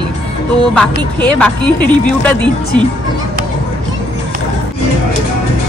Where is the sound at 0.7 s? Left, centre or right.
Centre.